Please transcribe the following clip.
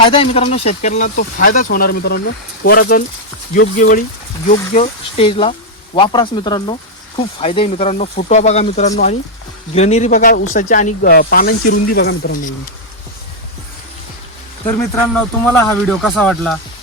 फायदा आहे मित्रांनो शेतकऱ्यांना, तो फायदाच होणार मित्रांनो. कोराजन योग्य वेळी योग्य स्टेजला वापरास मित्रांनो, खूप फायदा आहे मित्रांनो. फुटवा बघा मित्रांनो आणि ग्रेनरी बघा ऊसाची आणि पानांची रुंदी बघा मित्रांनो. तर मित्रांनो, तुम्हाला हा व्हिडिओ कसा वाटला?